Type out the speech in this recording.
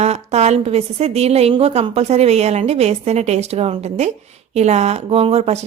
తాలింపు వేసేసి దీనిలో ఇంగువ కంపల్సరీ వేయాలండి, వేస్తేనే టేస్ట్గా ఉంటుంది. ఇలా గోంగూర పచ్చడి.